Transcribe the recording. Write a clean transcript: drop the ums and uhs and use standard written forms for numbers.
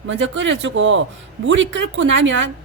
먼저 끓여주고 물이 끓고 나면